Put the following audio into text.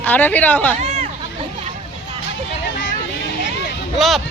เอาเด้อพี่น้องค่ะ รอบ